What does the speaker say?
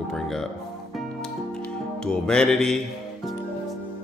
Bring up dual vanity.